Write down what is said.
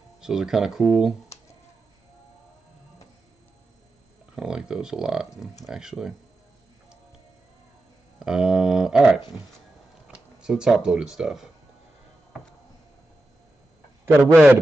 So those are kind of cool. I like those a lot, actually. All right. So Toploaded stuff. Got a red